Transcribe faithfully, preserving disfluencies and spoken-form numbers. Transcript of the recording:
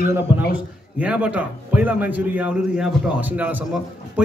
योजना बनाओस्। यहाँबाट पहिला मान्छेहरू यहाँ आउने र यहाँबाट हर्सिङ डाँडासम्म।